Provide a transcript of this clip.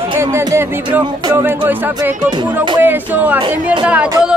¿Entendés, mi bro? Yo vengo y sabes con puro hueso, hace mierda a todo.